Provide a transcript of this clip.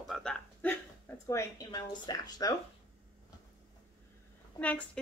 About that. That's going in my little stash though. Next